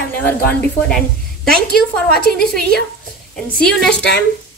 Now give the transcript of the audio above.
I've never gone before. And thank you for watching this video, and see you next time.